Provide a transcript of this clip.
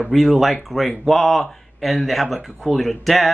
Really light gray wall, and they have like a cool little desk.